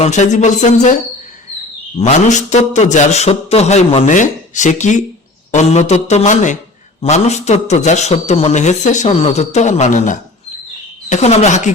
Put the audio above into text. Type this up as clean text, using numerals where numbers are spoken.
সাইজি বলছেন যে মানুষ তত্ত্ব যার সত্য হয় মনে, সে কি অন্য তত্ত্ব মানে? মানুষ তত্ত্ব যার সত্য মনে হয়েছে সে অন্য তত্ত্ব আর মানে না। এখন আমরা।